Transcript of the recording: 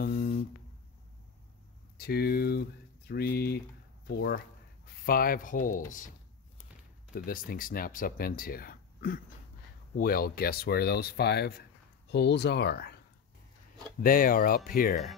1, 2, 3, 4, 5 holes that this thing snaps up into. Well, guess where those 5 holes are? They are up here.